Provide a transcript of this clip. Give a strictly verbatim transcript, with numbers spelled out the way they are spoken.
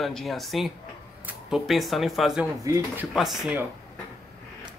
Grandinha assim. Tô pensando em fazer um vídeo tipo assim, ó.